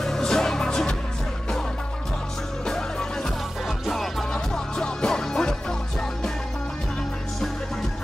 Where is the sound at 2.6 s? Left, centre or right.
Centre.